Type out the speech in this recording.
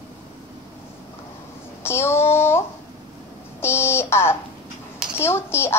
QTR. QTR.